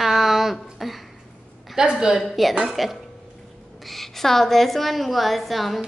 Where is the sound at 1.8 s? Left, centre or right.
Centre.